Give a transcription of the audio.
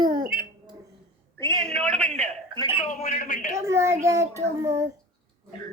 നീ എന്നോട് മിണ്ട്, എന്നിട്ട് സോമുവിനോട് മിണ്ട്.